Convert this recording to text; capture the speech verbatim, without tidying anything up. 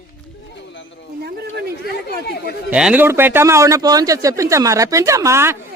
ఎందుకు ఇప్పుడు పెట్టామా? ఆవిడ ఫోన్ చేసి చెప్పించమ్మా, రప్పించమ్మా.